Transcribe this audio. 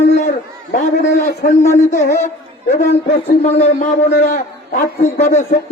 বাংলার মা বোনেরা সম্মানিত হোক এবং পশ্চিমবাংলার মা বোনেরা আর্থিকভাবে শক্তি।